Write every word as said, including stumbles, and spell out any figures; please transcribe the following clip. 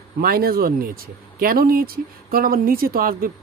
Minus one নিয়েছি। কেন নিয়েছি? কারণ আমার নিচে তো আসবে।